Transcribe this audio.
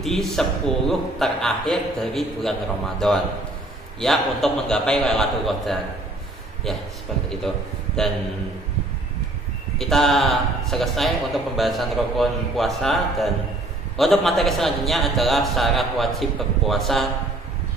Di 10 terakhir dari bulan Ramadan ya, untuk menggapai Lailatul Qadar ya, seperti itu. Dan kita selesai untuk pembahasan rukun puasa, dan untuk materi selanjutnya adalah syarat wajib berpuasa.